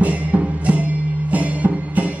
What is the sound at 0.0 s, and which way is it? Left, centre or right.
Music, right.